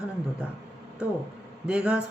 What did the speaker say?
하는도다. 또 내가.